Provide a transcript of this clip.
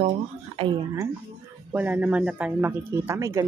Ayan. Wala naman na tayong makikita. May